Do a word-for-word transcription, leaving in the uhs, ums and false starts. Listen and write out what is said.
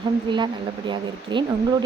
அல்ஹம்துலில்லாஹ், நல்லபடியாக இருக்கிறேன். உங்களுடைய.